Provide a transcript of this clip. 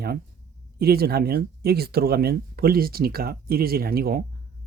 1회전 하면 여기서 들어가면 벌리지니까 1회전이 아니고.